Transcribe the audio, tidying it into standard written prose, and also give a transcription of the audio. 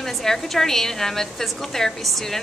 Name is Erica Jardine, and I'm a physical therapy student.